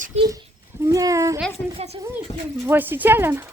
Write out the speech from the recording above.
Nie. Ja jestem pracownikiem. Właścicielem.